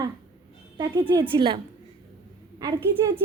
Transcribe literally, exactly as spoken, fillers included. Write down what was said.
তাকে চেয়েছিলাম। আর কি চেয়েছি?